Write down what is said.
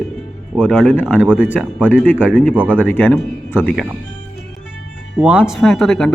ഒരാളിന് അനുവദിച്ച പരിധി കഴിഞ്ഞു പോകാതിരിക്കാനും ശ്രദ്ധിക്കണം. വാച്ച് ഫാക്ടറി കണ്ട്.